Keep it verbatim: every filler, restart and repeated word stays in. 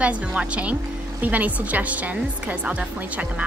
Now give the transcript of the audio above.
Guys have been watching. Leave any suggestions because I'll definitely check them out.